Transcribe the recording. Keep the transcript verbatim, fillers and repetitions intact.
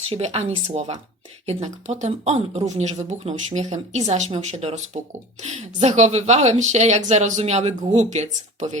Siebie ani słowa. Jednak potem on również wybuchnął śmiechem i zaśmiał się do rozpuku. Zachowywałem się jak zarozumiały głupiec, powiedział.